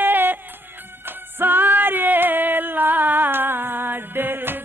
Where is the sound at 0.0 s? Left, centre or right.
Right.